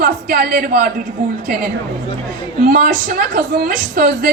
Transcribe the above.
Askerleri vardır bu ülkenin. Marşına kazınmış sözleri.